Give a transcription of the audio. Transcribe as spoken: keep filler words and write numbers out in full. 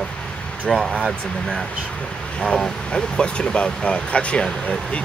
Draw odds in the match. Um, I have a question about uh, Khachiyan. Uh, he,